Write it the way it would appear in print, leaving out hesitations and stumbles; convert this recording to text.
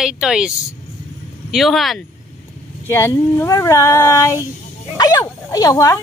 Toys. Johan. Yan, bye-bye. Ayaw! Ayaw, ha?